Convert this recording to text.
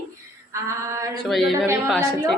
আর সবাই এইভাবেই পাশে।